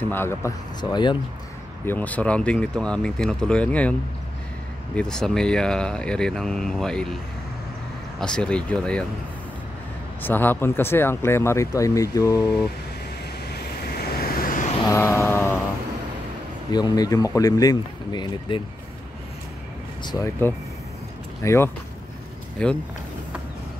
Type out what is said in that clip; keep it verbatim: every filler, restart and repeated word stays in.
Maaga pa. So ayan, yung surrounding nitong aming tinutuluyan ngayon dito sa may uh, area ng Muwaileh, Asir region. Ayan. Sa hapon kasi ang klima rito ay medyo uh, yung medyo makulimlim, umiinit din. So ito, ayo, ayun.